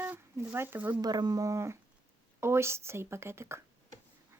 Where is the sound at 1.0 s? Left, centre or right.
Right.